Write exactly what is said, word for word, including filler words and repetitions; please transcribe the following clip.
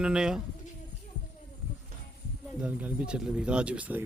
ఉన్నాయో దానికి కనిపించట్లేదు, మీకు తర్వాత చూపిస్తుంది.